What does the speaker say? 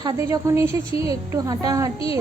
ছাদে যখন এসেছি একটু হাঁটাহাঁটি।